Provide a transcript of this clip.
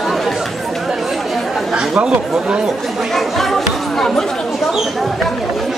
В уголок, в уголок.